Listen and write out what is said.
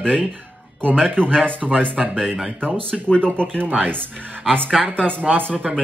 Bem, como é que o resto vai estar bem, né? Então se cuida um pouquinho mais. As cartas mostram também.